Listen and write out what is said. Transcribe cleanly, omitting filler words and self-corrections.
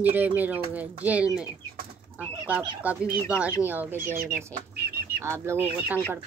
पिंजरे में रहोगे, जेल में। आप कभी भी बाहर नहीं आओगे जेल में से। आप लोगों को तंग कर।